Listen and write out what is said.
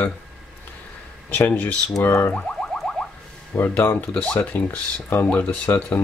Changes were done to the settings under the certain